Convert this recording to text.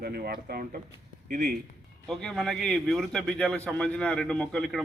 దాన్ని వాడుతూ ఉంటాం. ఇది ఓకే. మనకి వివృత బీజాలకు సంబంధించిన రెండు మొక్కలు ఇక్కడ.